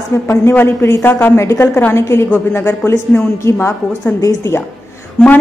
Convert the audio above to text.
में पढ़ने वाली पीड़िता का मेडिकल कराने के लिए गोविंदनगर पुलिस ने उनकी मां को संदेश दिया। मां।